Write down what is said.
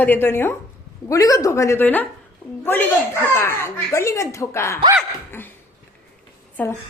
देतो नि हो, गोलीको धोका देतोय ना, गोलीगत धोका, गोलीगत धोका. चला.